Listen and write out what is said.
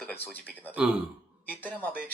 സൂചിപ്പിക്കുന്നത്. ഇത്തരം അപേക്ഷ.